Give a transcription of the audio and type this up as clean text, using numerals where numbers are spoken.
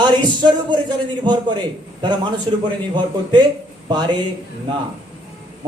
আর ঈশ্বরের উপরে যারা নির্ভর করে তারা মানুষের উপরে নির্ভর করতে পারে না।